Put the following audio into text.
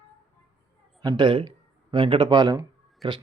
అంటే వెంకటపాలెం, కృష్ణ.